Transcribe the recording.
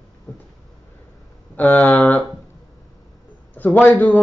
But, so why do we